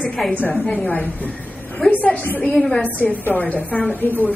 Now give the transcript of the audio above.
Decatur. Anyway, researchers at the University of Florida found that people with